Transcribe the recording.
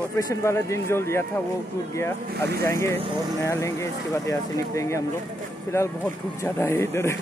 Operation वाला दिन जो लिया था वो टूट गया, अभी जाएंगे और नया लेंगे, इसके बाद यहाँ से निकलेंगे हम लोग। फिलहाल बहुत धूप ज़्यादा है इधर।